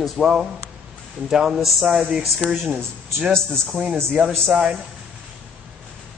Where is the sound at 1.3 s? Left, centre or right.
Centre.